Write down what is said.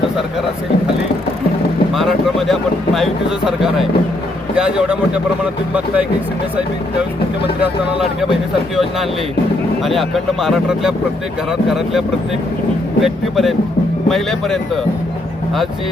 सरकार असेल, खाली महाराष्ट्रामध्ये आपण महायुतीचं सरकार आहे. त्या एवढ्या मोठ्या प्रमाणात तुम्ही बघताय की शिंदे साहेब त्यावेळेस मुख्यमंत्री असताना लाडक्या बहिणीसारखी योजना आणली आणि अखंड महाराष्ट्रातल्या प्रत्येक घरात, घरातल्या प्रत्येक व्यक्तीपर्यंत, महिलेपर्यंत आज जी.